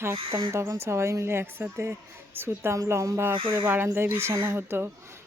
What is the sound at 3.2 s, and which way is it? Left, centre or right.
Speech, right.